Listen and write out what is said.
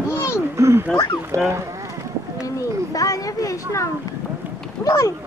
Saan yung fish lang? Doon.